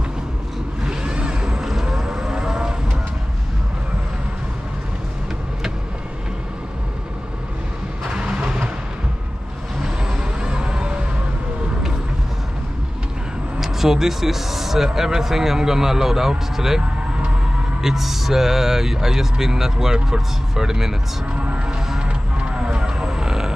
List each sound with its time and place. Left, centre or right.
0.8 s a sound: right
8.1 s vehicle: right
9.8 s music: centre
13.6 s speech: centre
17.8 s speech: centre
21.9 s music: right